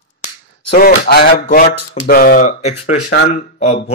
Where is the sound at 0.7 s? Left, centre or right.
Left.